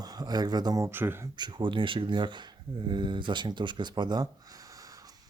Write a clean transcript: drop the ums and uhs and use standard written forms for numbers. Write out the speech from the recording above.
A jak wiadomo, przy chłodniejszych dniach zasięg troszkę spada.